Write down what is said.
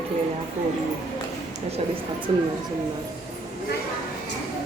टाकलेल्या पोरी कशा दिसतात सुंदर सुंदर.